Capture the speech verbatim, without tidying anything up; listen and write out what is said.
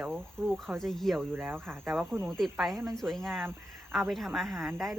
ยวลูกเขาจะเหี่ยวอยู่แล้วค่ะ แต่ว่าคุณหนูติดไปให้มันสวยงาม เอาไปทำอาหารได้